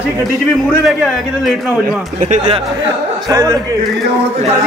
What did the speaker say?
اسیں گڈی چ وی موہرے بہہ کے آیا، کتے لیٹ نہ ہو جاواں۔ سو لگے۔